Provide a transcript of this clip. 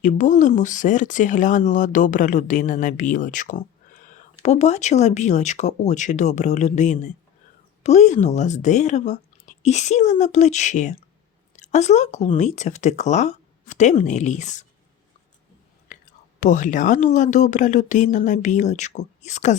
І болем у серці глянула добра людина на білочку. Побачила білочка очі доброї людини, плигнула з дерева і сіла на плече, а зла куниця втекла в темний ліс. Поглянула добра людина на білочку і сказала.